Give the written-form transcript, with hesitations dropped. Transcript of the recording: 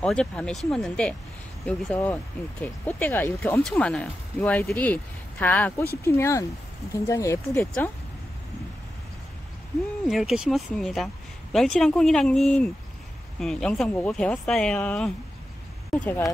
어젯밤에 심었는데 여기서 이렇게 꽃대가 이렇게 엄청 많아요. 이 아이들이 다 꽃이 피면 굉장히 예쁘겠죠? 이렇게 심었습니다. 멸치랑 콩이랑님 영상 보고 배웠어요. 제가.